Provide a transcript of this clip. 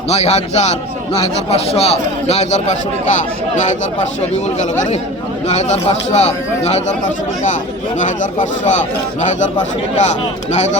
9000, 9500, 9500 টাকা, 9500। বিমল গেল গারে। 9500, 9500 টাকা, 9500, 9500 টাকা, 9000।